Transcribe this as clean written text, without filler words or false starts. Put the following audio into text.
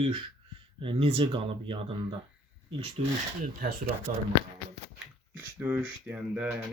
Döyüş necə qalıb yadında? İlk döyüş təəssüratları maraqlıdır. İlk döyüş deyəndə, yəni.